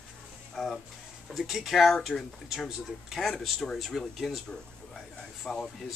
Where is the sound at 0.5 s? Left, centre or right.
Centre.